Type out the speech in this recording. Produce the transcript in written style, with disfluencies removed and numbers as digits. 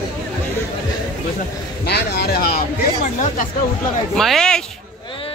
नाही, अरे हा, तेच म्हणलं, कसं काय उठला नाही? महेश.